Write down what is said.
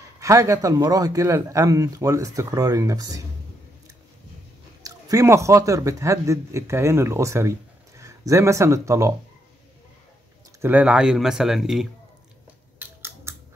حاجة المراهق إلى الأمن والاستقرار النفسي. في مخاطر بتهدد الكيان الأسري، زي مثلا الطلاق. تلاقي العيل مثلا إيه؟